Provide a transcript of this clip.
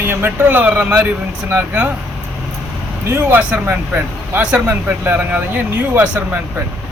நீங்கள் மெட்ரோவில் வர்ற மாதிரி இருந்துச்சுனாக்கா நியூ வாஷர்மேன்பேட், வாஷர்மேன்பேட்டில் இறங்காதீங்க, நியூ வாஷர்மேன்பேட்.